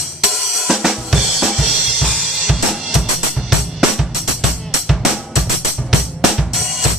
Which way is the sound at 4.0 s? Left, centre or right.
Centre.